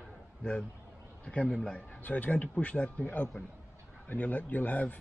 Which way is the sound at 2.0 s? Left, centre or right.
Left.